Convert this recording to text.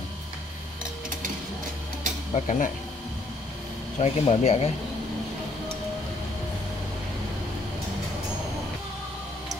Bác cắn lại. Cho anh cái mở miệng ấy.